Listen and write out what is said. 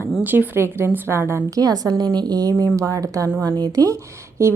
మంచి ఫ్రేగ్రెన్స్ రావడానికి అసలు నేను ఏమేం వాడతాను అనేది ఈ.